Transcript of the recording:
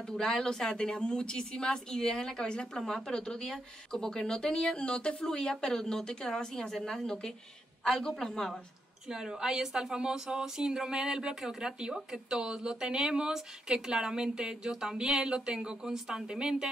Natural, o sea, tenías muchísimas ideas en la cabeza y las plasmabas, pero otros días como que no tenía, no te fluía, pero no te quedabas sin hacer nada, sino que algo plasmabas. Claro, ahí está el famoso síndrome del bloqueo creativo, que todos lo tenemos, que claramente yo también lo tengo constantemente.